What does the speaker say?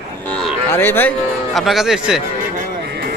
আর এই ভাই আপনার কাছে এসছে?